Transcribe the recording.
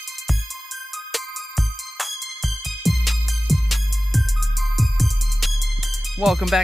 Welcome back.